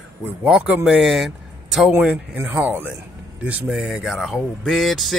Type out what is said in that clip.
With Walkerman Towing and Hauling. This man got a whole bed set.